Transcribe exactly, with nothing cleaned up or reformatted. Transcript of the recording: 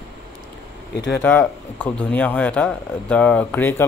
এইটো এটা খুব ধুনীয়া হয় এটা the grey colour.